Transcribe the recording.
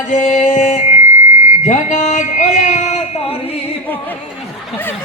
જે જનાજ ઓયા તારી.